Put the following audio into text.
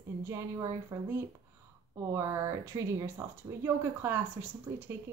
in January for Leap, or treating yourself to a yoga class, or simply taking